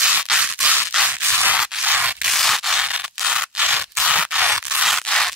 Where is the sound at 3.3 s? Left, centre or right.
Centre.